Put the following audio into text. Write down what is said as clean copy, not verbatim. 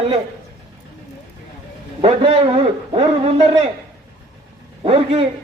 బొడ్రాయి ఊరు ముందరనే ఊరికి.